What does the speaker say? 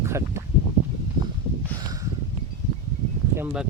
ખત. કેમ બાકી?